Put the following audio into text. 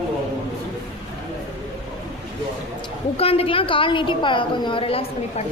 உட்காந்துக்கலாம், கால் நீட்டி கொஞ்சம் ரிலாக்ஸ் பண்ணி படு.